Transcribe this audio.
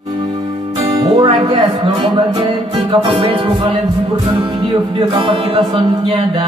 Alright guys, welcome back again to Cover Band. Semoga kalian terhibur dengan video-video cover kita selanjutnya. Dan